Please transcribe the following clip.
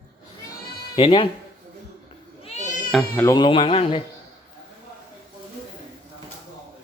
เห็นยัง อ่ะลงมาข้างล่างเลย